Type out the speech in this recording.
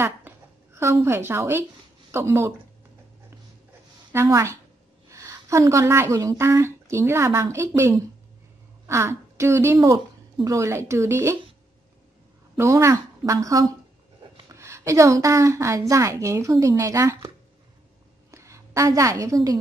Đặt 0,6x cộng 1 ra ngoài. Phần còn lại của chúng ta chính là bằng x bình trừ đi 1 rồi lại trừ đi x. Đúng không nào? Bằng 0. Bây giờ chúng ta giải cái phương trình này ra. Ta giải cái phương trình.